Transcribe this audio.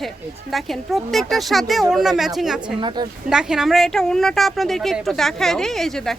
দেখেন, প্রত্যেকটার সাথে ওড়না ম্যাচিং আছে। দেখেন, আমরা এটা ওড়নাটা আপনাদেরকে একটু দেখায় দিই। এই যে দেখেন।